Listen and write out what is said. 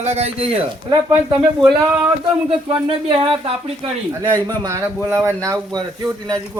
અલગ આવી જઈએ. એટલે પણ તમે બોલાવો તો હું તો ચોરને બે હાથ આપડી કરી. અલ્યા, એમાં મારે બોલાવા ના ઉપર કેવું ટીનાજી?